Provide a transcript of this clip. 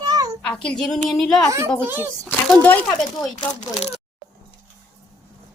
Aqil zero নিয়ে নিল, আতিক বাবু chips. এখন দই খাবে, দই, টক দই।